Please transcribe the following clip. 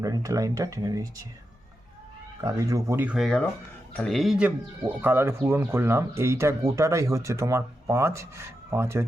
লাইনটা টেনে দিচ্ছি, কাগজের উপরই হয়ে গেল। তাহলে এই যে কালারে পূরণ করলাম, এইটা গোটাটাই হচ্ছে তোমার 5, 5।